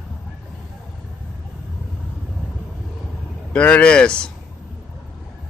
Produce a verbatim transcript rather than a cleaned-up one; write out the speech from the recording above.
There it is.